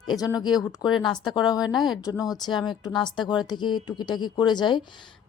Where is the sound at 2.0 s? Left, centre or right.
Centre.